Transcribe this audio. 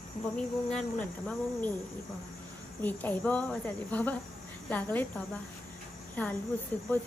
บ่มีวงงานวงนั้นก็มาวงนี้ อีพ่อว่า ดีใจบ่ ว่าซั่น อีพ่อว่า หล้าก็เลยตอบว่า หล้ารู้สึกบ่